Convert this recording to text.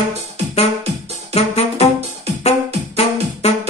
(no speech)